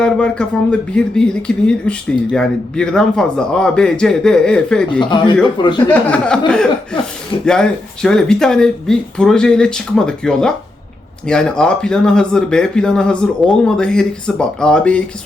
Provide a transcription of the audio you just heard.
Var kafamda, bir değil, iki değil, üç değil. Yani birden fazla A, B, C, D, E, F diye gidiyor. Proje bitmiyor. Yani şöyle bir tane bir projeyle çıkmadık yola. Yani A planı hazır, B planı hazır olmadı her ikisi, bak A, B ikisi.